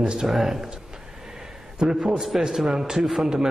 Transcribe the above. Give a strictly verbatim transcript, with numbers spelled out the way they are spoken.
Minister Act. The report's based around two fundamental